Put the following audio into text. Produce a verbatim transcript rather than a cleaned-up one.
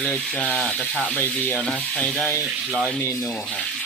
เลยจ้ากระทะใบเดียวนะ ใช้ได้ร้อยเมนูค่ะ